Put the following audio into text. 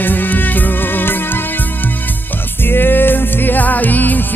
Paciencia.